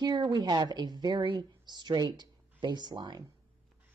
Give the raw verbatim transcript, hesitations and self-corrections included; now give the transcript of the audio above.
Here we have a very straight baseline.